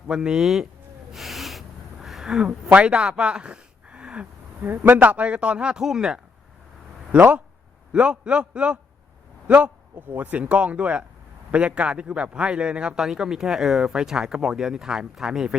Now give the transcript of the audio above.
วันนี้ ไฟดับอะ มันดับอะไรกันตอน5 ทุ่มเนี่ย โล โลโลโลโลโอ้โห เสียงกล้องด้วยอะบรรยากาศนี่คือแบบให้เลยนะครับ ตอนนี้ก็มีแค่ไฟฉายกระบอกเดียวนี่ถ่ายไม่เห็นไฟ